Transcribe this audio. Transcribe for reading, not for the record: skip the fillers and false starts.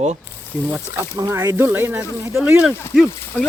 Yun, what's up mga idol? Ayun natin idol. Ayun, yun. Ang